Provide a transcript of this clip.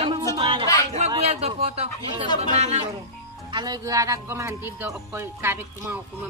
Guyal dopoto. Aloi gíadak gom hanti do okkoi kabek kumang okumé.